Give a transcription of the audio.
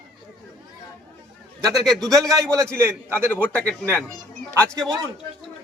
যাদেরকে দুধেল গাই বলেছিলেন তাদের ভোটটাকে নেন। আজকে বলুন।